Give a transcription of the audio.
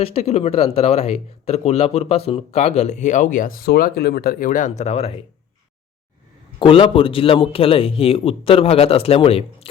Kilometre अंतरावर आहे, तर कोल्हापूरपासून कागल हे अवघ्या 16 किलोमीटर एवढ्या अंतरावर आहे. कोल्हापूर जिल्हा मुख्यालय ही उत्तर भागात असल्यामुळे.